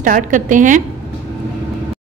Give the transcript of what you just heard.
Start करते हैं।